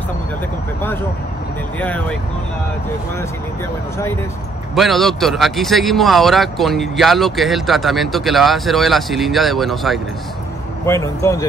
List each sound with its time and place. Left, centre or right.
1.8 s speech: centre
4.7 s speech: centre